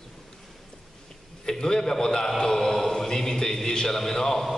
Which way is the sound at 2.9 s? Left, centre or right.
Centre.